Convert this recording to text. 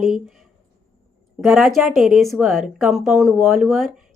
घराच्या टेरेसवर, कंपाऊंड वॉलवर.